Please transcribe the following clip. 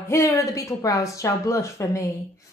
Here are the beetle brows shall blush for me.